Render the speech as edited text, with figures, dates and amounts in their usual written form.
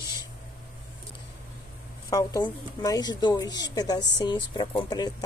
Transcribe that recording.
Faltam mais dois pedacinhos para completar.